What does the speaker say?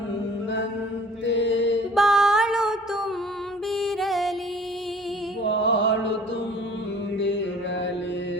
ನನ್ನಂತೆ ಬಾಳು ತುಂಬಿರಲಿ. ಬಾಳು ತುಂಬಿರಲಿ.